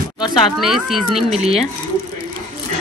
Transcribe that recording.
और साथ में सीजनिंग मिली है।